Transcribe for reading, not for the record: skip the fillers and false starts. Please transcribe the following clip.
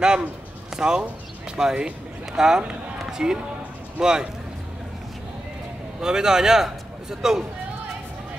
5, 6, 7, 8, 9, 10. Rồi bây giờ nhá, tôi sẽ tung.